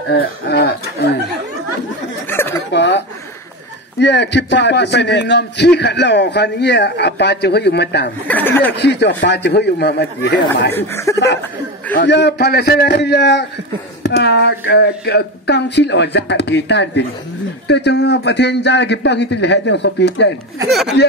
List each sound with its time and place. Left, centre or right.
0.1 s a man's voice: left
2.2 s a sound: centre
2.7 s a man's voice: left
4.0 s a man's voice: left
8.3 s speech: centre
8.7 s a man's voice: left
10.7 s speech: centre
11.9 s a man's voice: left